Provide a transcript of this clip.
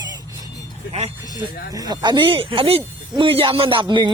อันนี้มือยำอันดับหนึ่ง